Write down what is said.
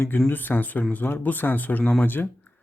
Gündüz sensörümüz var. Bu sensörün amacı